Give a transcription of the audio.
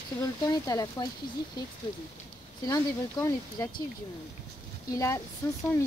Ce volcan est à la fois effusif et explosif. C'est l'un des volcans les plus actifs du monde. Il a 500